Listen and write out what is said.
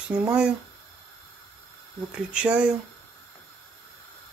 Снимаю, выключаю.